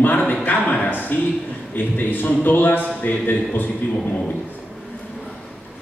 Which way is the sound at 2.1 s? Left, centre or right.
Left.